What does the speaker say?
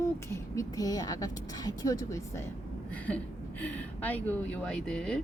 이렇게 밑에 아가 잘 키워주고 있어요. 아이고, 요 아이들.